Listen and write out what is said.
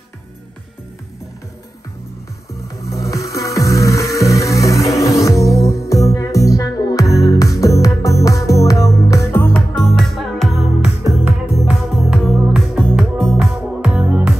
Thương em sang mùa hạ, thương em băng qua mùa đông, cười gió xuân ôm em vào lòng, thương em bao mùa mưa, thương luôn bao mùa nắng.